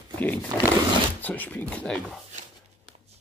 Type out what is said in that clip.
Piękne, coś pięknego.